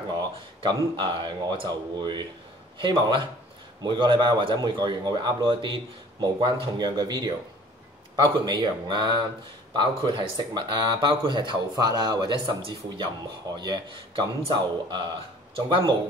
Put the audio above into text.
我，咁我就會希望咧每個禮拜或者每個月我會 upload 一啲無關痛癢嘅 video，包括美容啊，包括係食物啊，包括係頭髮啊，或者甚至乎任何嘢，咁就總關無。